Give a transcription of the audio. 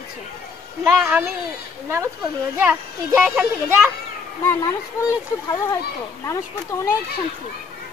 না, আমি নামাজ পড়বো না, যা তুই যা এখান থেকে যা। না, নামাজ পড়লে একটু ভালো হয় তো, নামাজ পড়তে অনেক শান্তি।